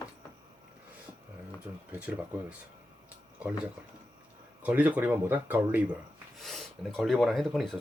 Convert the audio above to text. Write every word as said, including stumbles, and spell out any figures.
아, 이거 좀 배치를 바꿔야겠어. 걸리적거려. 걸리적거리면 뭐다? 걸리버. 근데 걸리버랑 핸드폰이 있어.